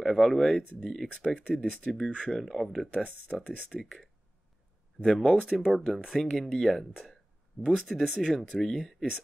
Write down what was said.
Evaluate the expected distribution of the test statistic. The most important thing in the end, boosted decision tree is